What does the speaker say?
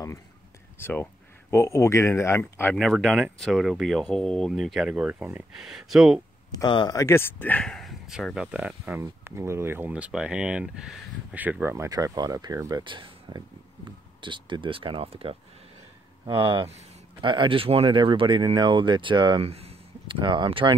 So we'll get into it. I've never done it, so it'll be a whole new category for me. So I guess, sorry about that. I'm literally holding this by hand. I should have brought my tripod up here, but I just did this kind of off the cuff. I just wanted everybody to know that I'm trying